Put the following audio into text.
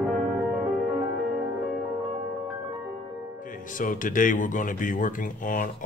Okay, so today we're going to be working on